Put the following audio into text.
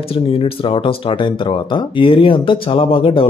Units రావడం start అయిన తర్వాత ఈ ఏరియా అంతా చాలా బాగా డెవలప్.